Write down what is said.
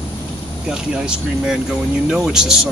Got the ice cream man going. You know it's the summer.